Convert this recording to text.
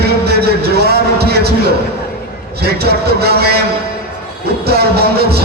বিরুদ্ধে যে জোয়ার উঠিয়েছিল, সেই চট্টগ্রামের উত্তর বঙ্গোপসাগর।